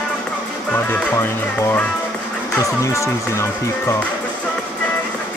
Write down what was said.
while they're partying in a bar. So it's a new season on Peacock.